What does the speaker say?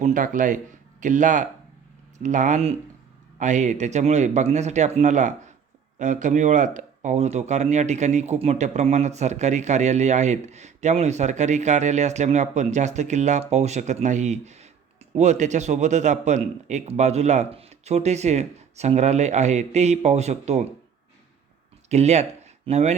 टाकला आहे. किल्ला लहान आहे, त्याच्यामुळे बघण्यासाठी आपणाला कमी वेळात पाहून होतो, कारण या ठिकाणी खूप मोठ्या प्रमाणात सरकारी कार्यालय आहेत. त्यामुळे सरकारी कार्यालय असल्यामुळे आपण जास्त किल्ला पाहू शकत नाही व त्याच्यासोबतच आपण एक बाजूला छोटेसे संग्रहालय आहे, तेही पाहू शकतो. किल्ल्यात नव्याने.